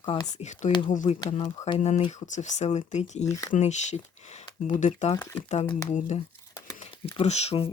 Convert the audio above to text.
Наказ, і хто його виконав, хай на них оце все летить і їх нищить. Буде так і так буде. І прошу.